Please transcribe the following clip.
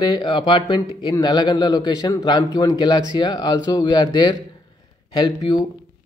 Apartment in Nallagandla location, Ramky One Galaxia. Also we are there, help you.